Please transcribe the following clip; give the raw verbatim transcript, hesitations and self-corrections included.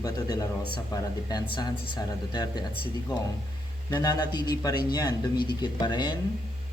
Bato de la Rosa para depensahan si Sara Duterte at si Digong, nananatili pa rin yan, dumidikit pa rin.